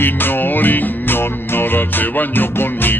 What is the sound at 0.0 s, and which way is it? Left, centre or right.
Music, left.